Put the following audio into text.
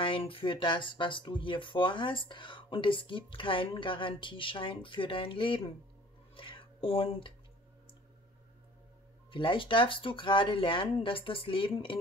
Für das, was du hier vorhast, und es gibt keinen Garantieschein für dein Leben. Und vielleicht darfst du gerade lernen, dass das Leben in